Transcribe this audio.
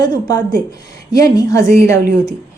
उपाध्ये यांनी हजेरी लावली होती.